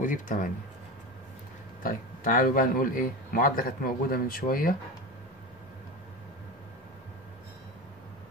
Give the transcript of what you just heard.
ودي ب8. طيب تعالوا بقى نقول إيه، معادلة كانت موجودة من شوية.